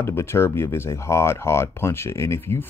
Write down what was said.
Beterbiev is a hard, hard puncher. And if you